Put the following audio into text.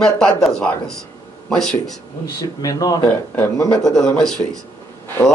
Metade das vagas, mas fez. Município menor, né? Metade das vagas, mas fez.